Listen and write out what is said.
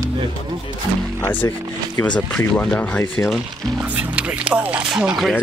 Isaac, give us a pre-rundown. How you feeling? I'm feeling great. Oh, I'm feeling great.